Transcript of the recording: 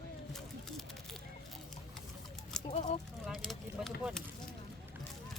โอ้โอ้ ข้างหลังจะกินมาทุกคน